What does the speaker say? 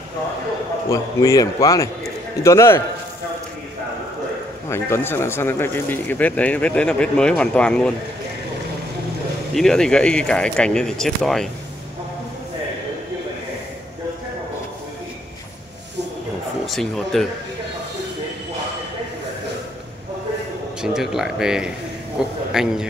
Ui, nguy hiểm quá này. Anh Tuấn ơi. Hỏi anh Tuấn sang là cái bị cái vết đấy là vết mới hoàn toàn luôn. Tí nữa thì gãy cái cả cái cành này thì chết toi. Hồ phụ sinh hồ tử. Chính thức lại về Quốc Anh.